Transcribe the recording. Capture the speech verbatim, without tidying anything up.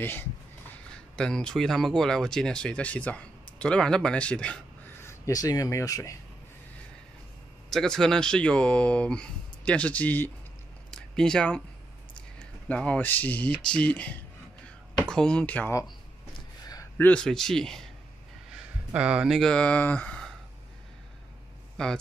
等初一他们过来，我接点水再洗澡。昨天晚上本来洗的，也是因为没有水。这个车呢是有电视机、冰箱，然后洗衣机、空调、热水器，呃，那个，呃。